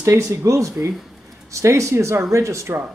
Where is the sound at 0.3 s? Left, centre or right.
Right.